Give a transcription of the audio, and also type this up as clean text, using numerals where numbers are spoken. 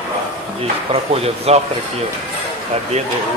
Здесь проходят завтраки, обеды,